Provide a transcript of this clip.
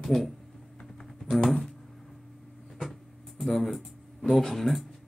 응. 그 다음에 너 박네?